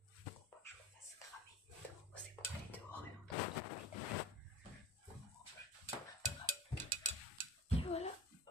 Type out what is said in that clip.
Pour pas que je me fasse cramer. Oh, c'est bon, elle est dehors, elle est en train de faire le ménage. Et voilà.